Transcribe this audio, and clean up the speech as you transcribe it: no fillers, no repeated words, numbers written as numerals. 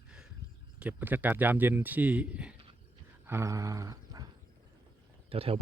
เก็บบรรยากาศยามเย็นที่ แถวแถว